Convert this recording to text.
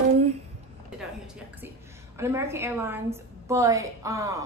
Down here so y'all can see. On American Airlines, but